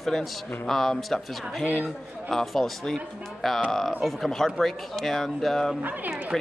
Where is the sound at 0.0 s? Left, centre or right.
Centre.